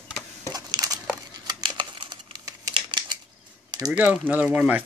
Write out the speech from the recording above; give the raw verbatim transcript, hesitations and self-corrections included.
Here we go, another one of my